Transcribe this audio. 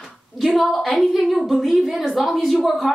You know, anything you believe in, as long as you work hard.